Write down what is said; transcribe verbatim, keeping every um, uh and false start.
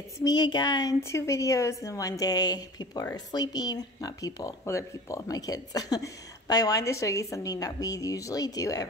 It's me again, two videos in one day. People are sleeping, not people, well, they're people, my kids. But I wanted to show you something that we usually do every